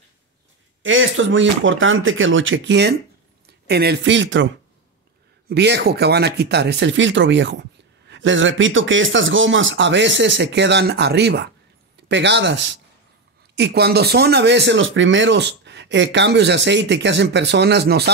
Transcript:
Esto es muy importante que lo chequeen en el filtro viejo que van a quitar. Es el filtro viejo. Les repito que estas gomas a veces se quedan arriba, pegadas. Y cuando son a veces los primeros cambios de aceite que hacen personas, no saben.